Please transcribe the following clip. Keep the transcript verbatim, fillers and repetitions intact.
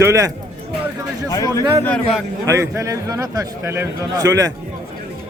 Söyle. Arkadaşa sor nereden geldin? Hayır. Televizyona taşı, televizyona. Söyle.